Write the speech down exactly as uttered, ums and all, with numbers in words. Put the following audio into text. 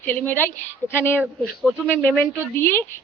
ছেলেমেয়েরাই এখানে প্রথমে মেমেন্টো দিয়ে।